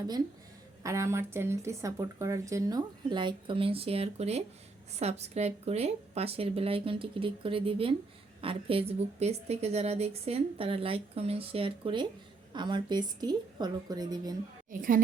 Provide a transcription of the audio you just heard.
আর আমার চ্যানেলটি সাপোর্ট করার জন্য like, comment, share করে সাবস্ক্রাইব করে পাশের বেল আইকনটি ক্লিক করে দিবেন। আর ফেসবুক পেজ থেকে যারা দেখছেন তারা like, comment, share করে আমার পেজটি ফলো করে দিবেন। এখানে।